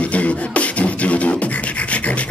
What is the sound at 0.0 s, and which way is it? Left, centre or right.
Beatboxing, left.